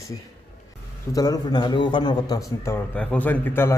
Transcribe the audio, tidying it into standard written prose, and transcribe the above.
সুতালার উপরে না, খালি ওখানোর কথা চিন্তা করতা। এখন কিতা।